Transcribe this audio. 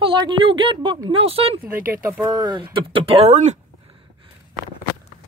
Like you get, Nelson? They get the burn. The burn?